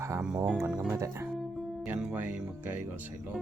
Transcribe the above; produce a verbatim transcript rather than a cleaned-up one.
ผามองกันก็ไม่ได้ ยันไว้มาไกลก็ใส่ล้อ。